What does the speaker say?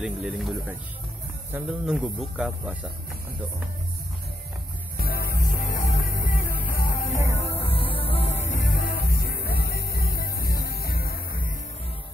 Keliling-keliling dulu guys, sambil nunggu buka puasa. Aduh.